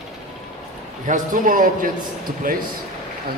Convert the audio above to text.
He has two more objects to place.